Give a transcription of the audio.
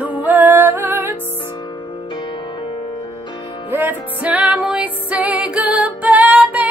The words. Every time we say goodbye,